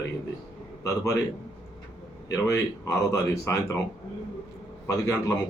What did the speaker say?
జరిగింది. తదుపరి 26వ తారీఖు సాయంత్రం 10 గంటల.